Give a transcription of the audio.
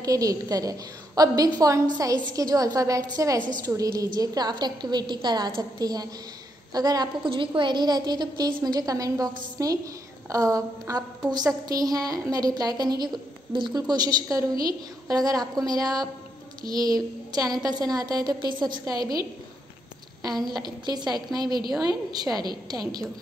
के रीड करें और big font size के जो अल्फ़ाबेट्स है वैसी स्टोरी लीजिए। क्राफ्ट एक्टिविटी करा सकती हैं। अगर आपको कुछ भी क्वेरी रहती है तो प्लीज़ मुझे कमेंट बॉक्स में आप पूछ सकती हैं, मैं रिप्लाई करने की बिल्कुल कोशिश करूँगी। और अगर आपको मेरा ये चैनल पसंद आता है तो please subscribe it and please like my video and share it. Thank you.